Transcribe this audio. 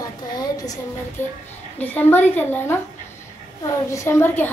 आता है दिसंबर के, दिसंबर ही चल रहा है ना, और दिसंबर के।